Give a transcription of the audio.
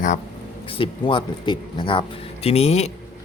ครับ10 งวดติดนะครับ ทีนี้